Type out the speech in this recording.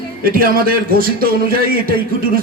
এটি আমাদের ঘোষিত অনুযায়ী এটা ইকো।